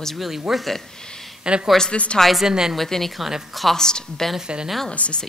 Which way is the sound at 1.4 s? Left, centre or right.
Right.